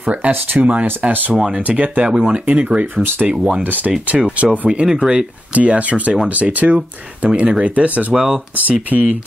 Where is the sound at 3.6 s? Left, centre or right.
Right.